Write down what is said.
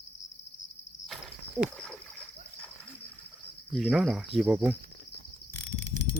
အိၣ် အံၤနီၤ ယံၤဘီပူၤ.